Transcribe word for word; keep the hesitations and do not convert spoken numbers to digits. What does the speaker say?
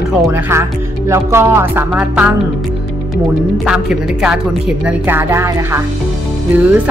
Control นะคะ แล้วก็สามารถตั้ง หมุนตามเข็มนาฬิกาทวนเข็มนาฬิกาได้นะคะ หรือ